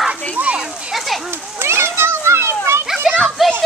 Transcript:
Thank you. That's it. We don't know.